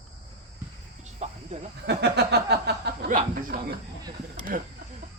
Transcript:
씨발 안 되나? 왜 안 되지 나는?